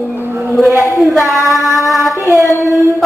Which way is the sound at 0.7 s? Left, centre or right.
Left.